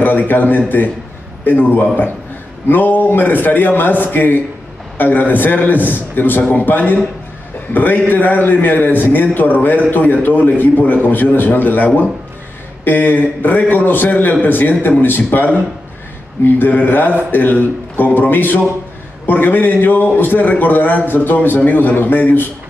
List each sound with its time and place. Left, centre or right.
0.3 s a man's voice: left